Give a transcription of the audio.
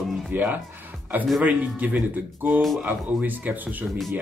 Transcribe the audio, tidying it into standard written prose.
Media. I've never really given it a go. I've always kept social media.